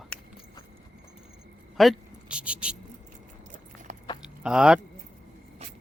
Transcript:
હટ. હટ.